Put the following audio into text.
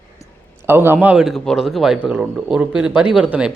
அவங்க அம்மா வீட்டுக்கு போகிறதுக்கு வாய்ப்புகள் உண்டு. ஒரு பெரிய பரிவர்த்தனை.